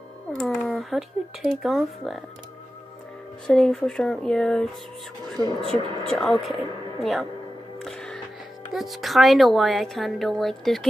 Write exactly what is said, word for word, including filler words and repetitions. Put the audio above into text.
Uh, how do you take off that? Sitting for some, yeah, it's, okay, yeah. That's kind of why I kind of don't like this game.